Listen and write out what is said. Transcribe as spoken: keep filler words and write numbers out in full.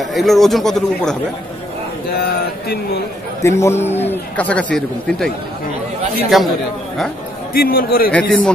এগুলোর ওজন কতটুকু করে হবে? তিন মণ। তিন মণ কাছাকাছি এরকম তিনটাই কেমন? হ্যাঁ, তিন মণ করে। হ্যাঁ, তিন মণ।